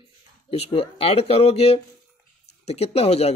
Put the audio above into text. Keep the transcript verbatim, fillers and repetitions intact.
इसको ऐड करोगे तो कितना हो जाएगा?